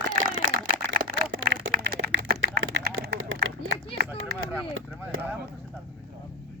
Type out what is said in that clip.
Які штурмовик? Тримай грамоту.